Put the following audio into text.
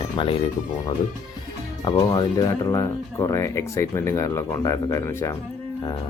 മലയിലേക്ക് പോകുന്നത്. അപ്പോൾ അതിന്റേതായിട്ടുള്ള കുറേ എക്സൈറ്റ്മെൻറ്റും കാര്യങ്ങളൊക്കെ ഉണ്ടായിരുന്നു. കാരണം വെച്ചാൽ.